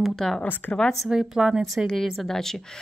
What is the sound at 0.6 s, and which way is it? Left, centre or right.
Speech, left.